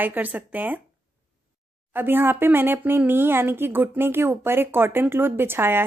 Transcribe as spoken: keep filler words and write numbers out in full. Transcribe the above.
कर सकते हैं। अब यहाँ पे मैंने अपने नी यानी कि घुटने के ऊपर एक कॉटन क्लोथ बिछाया।